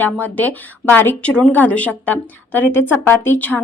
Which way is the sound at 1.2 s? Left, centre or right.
Centre.